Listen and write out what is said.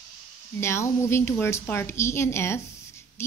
Now moving towards part E and F.